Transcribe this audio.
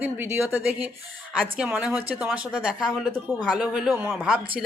ভিডিওতে দেখি, আজকে মনে হচ্ছে তোমার সাথে দেখা হলো তো খুব ভালো হলো, ভাবছিলাম।